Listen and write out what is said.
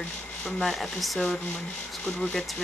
From that episode when Squidward gets